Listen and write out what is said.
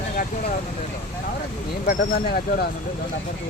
കച്ചവടമാകുന്നുണ്ട് കേട്ടോ. മീൻ പെട്ടെന്ന് തന്നെ കച്ചവടമാകുന്നുണ്ട്. അതുകൊണ്ട് അപ്പുറത്ത്.